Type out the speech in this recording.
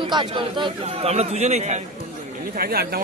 কাজ করে তাই তো? আমরা দুজনেই থাকি, এমনি থাকি আড্ডা।